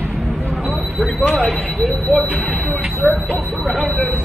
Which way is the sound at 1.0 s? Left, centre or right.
Centre.